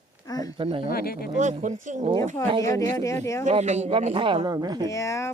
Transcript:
เพิ่นให้เฮา โอ้ย ขนคิง โอ้ เดี๋ยวพ่อ เดี๋ยว เดี๋ยว เดี๋ยว เดี๋ยว ว่ามันถ่ายแล้วนะ เดี๋ยว